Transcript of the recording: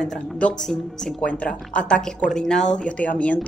Doxing se encuentra, ataques coordinados y hostigamiento.